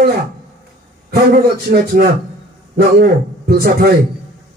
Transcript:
Kamko ka·china chinga nang·o pil·satai.